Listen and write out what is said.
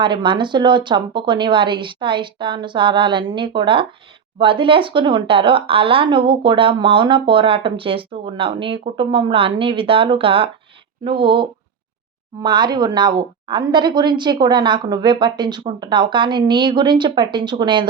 వారి మనసులో చంపుకొని వారి ఇష్టానుసారాలన్నీ కూడా వదిలేసుకుని ఉంటారో అలా నువ్వు కూడా మౌన పోరాటం చేస్తూ ఉన్నావు. నీ కుటుంబంలో అన్ని విధాలుగా నువ్వు మారి ఉన్నావు. అందరి గురించి కూడా నాకు నువ్వే పట్టించుకుంటున్నావు, కానీ నీ గురించి పట్టించుకునేందుకు.